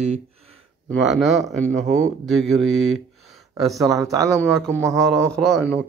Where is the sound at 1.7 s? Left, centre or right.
Right.